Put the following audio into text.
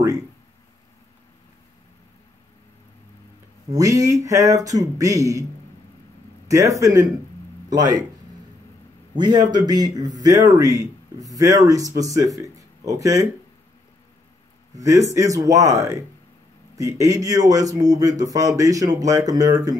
We have to be definite, like, we have to be very, very specific, okay? This is why the ADOS movement, the Foundational Black American